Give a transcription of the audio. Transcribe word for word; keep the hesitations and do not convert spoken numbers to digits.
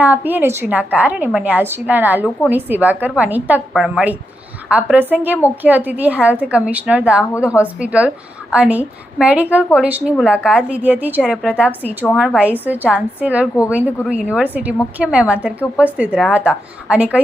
આપી અને જેના કારણે મને આ જિલ્લાના લોકોની સેવા કરવાની તક પણ મળી. આ પ્રસંગે મુખ્ય અતિથિ health commissioner Dahod hospital અને મેડિકલ કોલેજની મુલાકાત લીધી હતી, જ્યારે પ્રતાપસિંહ ચૌહાણ, વાઇસ ચાન્સેલર, ગોવિંદ ગુરુ યુનિવર્સિટી મુખ્ય મહેમાન તરીકે ઉપસ્થિત રહ્યા હતા અને કહ્યું.